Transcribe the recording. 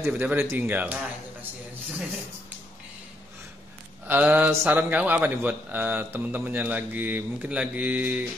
Tiba-tiba ditinggal. Nah, itu kasihan. Saran kamu apa nih buat teman-teman yang lagi mungkin lagi